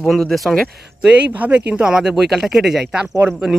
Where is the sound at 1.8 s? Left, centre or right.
Centre.